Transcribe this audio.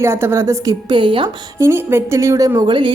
ഇല്ലാത്തവർ അത് സ്കിപ്പ് ചെയ്യാം. ഇനി വെറ്റിലയുടെ മുകളിൽ ഈ